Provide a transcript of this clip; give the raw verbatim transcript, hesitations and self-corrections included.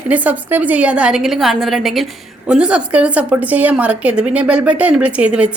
പിന്നെ സബ്സ്ക്രൈബ് ചെയ്യാതെ ആരെങ്കിലും കാണുന്നവരുണ്ടെങ്കിൽ ഒന്ന് സബ്സ്ക്രൈബ് സപ്പോർട്ട് ചെയ്യാൻ മറക്കരുത്. പിന്നെ bell button enable ചെയ്ത് വെച്ച്.